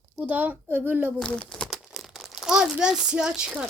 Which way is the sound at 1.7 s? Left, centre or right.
Centre.